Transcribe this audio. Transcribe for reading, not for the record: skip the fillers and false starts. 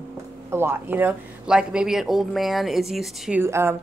A lot, you know, like maybe an old man is used to